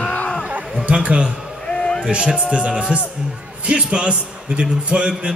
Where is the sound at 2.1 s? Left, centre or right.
Right.